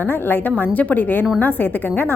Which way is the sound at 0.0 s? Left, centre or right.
Left.